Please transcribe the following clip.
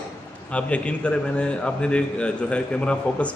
आप यकीन करें, मैंने अपने लिए जो है कैमरा फोकस।